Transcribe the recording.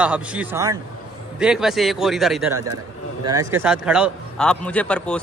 हबशी सांड देख, वैसे एक और इधर इधर आ जा रहा है, इधर इसके साथ खड़ा हो। आप मुझे प्रपोज।